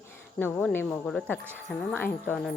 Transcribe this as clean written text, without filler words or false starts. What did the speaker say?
నువ్వు నీ మొగుడు తక్షణమే మా ఇంట్లో నుండి.